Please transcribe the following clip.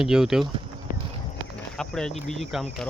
જેવું તેવું. આપણે હજી બીજું કામ કરવા.